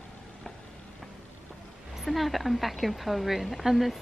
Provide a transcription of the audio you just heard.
So now that I'm back in Polruan and the